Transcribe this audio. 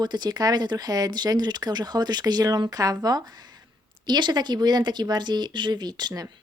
To ciekawie, to trochę drzewnie, troszeczkę orzechowo, troszeczkę zielonkawo. I jeszcze taki był jeden taki bardziej żywiczny.